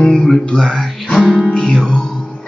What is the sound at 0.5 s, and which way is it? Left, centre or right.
Speech, centre.